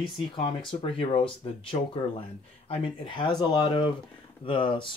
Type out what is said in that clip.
DC Comics Superheroes, the Jokerland. I mean, it has a lot of the